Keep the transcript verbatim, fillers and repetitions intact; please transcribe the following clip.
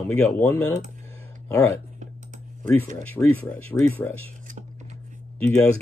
We got one minute. All right. Refresh, refresh, refresh. Do you guys